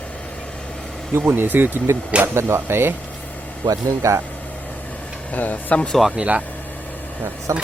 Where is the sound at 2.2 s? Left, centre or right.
Right.